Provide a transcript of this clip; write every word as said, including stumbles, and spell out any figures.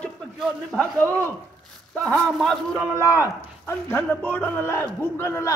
چپ ڪيو نڀاڳو، توهان معذورن لاءِ، انڌن ٻوڙن لاءِ، گونگن لاءِ۔